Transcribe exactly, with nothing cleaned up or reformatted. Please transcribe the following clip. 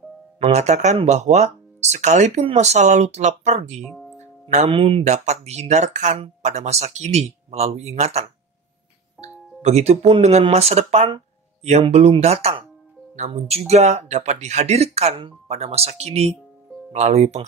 Mengatakan bahwa sekalipun masa lalu telah pergi, namun dapat dihindarkan pada masa kini melalui ingatan. Begitupun dengan masa depan yang belum datang, namun juga dapat dihadirkan pada masa kini melalui